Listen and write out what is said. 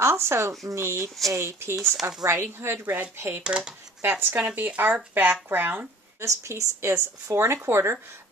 Also need a piece of Riding Hood red paper. That's going to be our background. This piece is 4 1/4.